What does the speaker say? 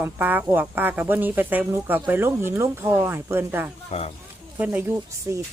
ปลาออกปลากับบ่หนี้ไปใส่หนูก็ไปลงหินลงทอให้เพิ่นจ้ะ ครับ เพิ่นอายุ